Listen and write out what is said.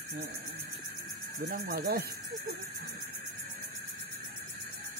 Benang mah guys.